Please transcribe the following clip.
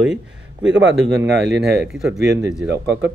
Quý vị các bạn đừng ngần ngại liên hệ kỹ thuật viên để chỉ đạo cao cấp.